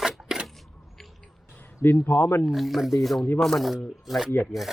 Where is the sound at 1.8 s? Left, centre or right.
Left.